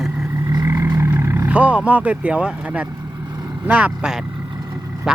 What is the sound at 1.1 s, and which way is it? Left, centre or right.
Vehicle, right.